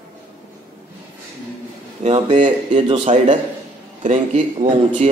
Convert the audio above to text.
तो यहाँ पे ये जो साइड है क्रैंक की वो ऊंची है।